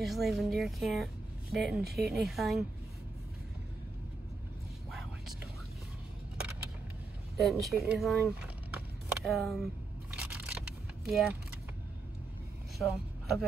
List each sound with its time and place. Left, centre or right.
0.0 s a woman's voice: centre
7.3 s a woman's voice: centre
10.1 s a sound: centre
11.1 s a woman's voice: centre
12.7 s speech: centre